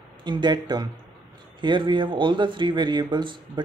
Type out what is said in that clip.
in that term. Here we have all the three variables, but